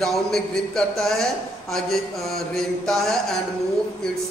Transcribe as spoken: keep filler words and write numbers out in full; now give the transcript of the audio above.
Ground में grip करता है, आगे रेंगता है and move its.